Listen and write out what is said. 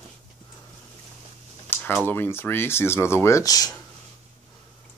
Halloween 3, Season of the Witch.